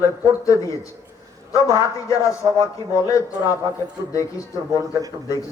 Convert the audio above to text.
পড়তে দিয়েছে। তো ভাতিজারা সবাইকে বলে, তোর আপাকে একটু দেখিস, তোর বোনকে একটু দেখিস।